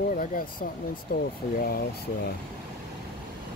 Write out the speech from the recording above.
I got something in store for y'all. So.